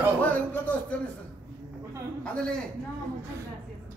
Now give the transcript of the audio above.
Órale, un plato de ostiones. Ándale. No, muchas gracias.